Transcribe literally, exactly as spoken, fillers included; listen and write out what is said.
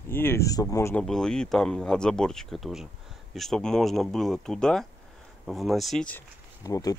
И чтобы можно было, и там от заборчика тоже. И чтобы можно было туда вносить вот эту.